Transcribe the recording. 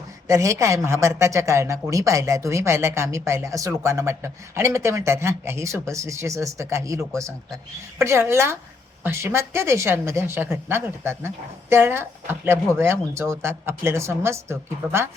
तर हे काय महाभारताच्या काळांना कोणी पाहिलं आहे, तुम्ही पाहिलं का, आम्ही पाहिलं, असं लोकांना वाटतं. आणि मग ते म्हणतात, हां, काही सुपरस्टिशियस असतं, काही लोकं सांगतात. पण ज्यावेळेला पाश्चिमात्य देशांमध्ये अशा घटना घडतात ना, त्यावेळेला आपल्या भुवया उंचवतात. आपल्याला समजतं की बाबा.